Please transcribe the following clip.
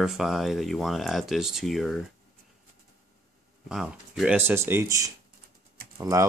Verify that you want to add this to your SSH. Allow.